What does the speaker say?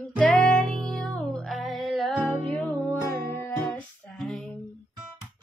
Telling you I love you one last time.